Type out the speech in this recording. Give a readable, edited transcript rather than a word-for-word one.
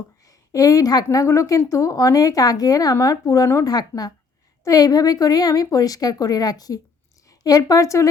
এই ঢাকনাগুলো কিন্তু অনেক আগের আমার পুরানো ঢাকনা, তো এইভাবে করেই আমি পরিষ্কার করে রাখি। এরপর চলে